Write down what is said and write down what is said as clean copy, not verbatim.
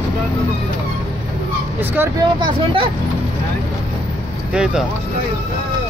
स्कर्पियोमा 5 घन्टा? त्यही त।